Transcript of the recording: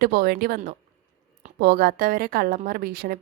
പോവേണ്ടി വന്നു. പോകാത്തവരെ കള്ളന്മാർ.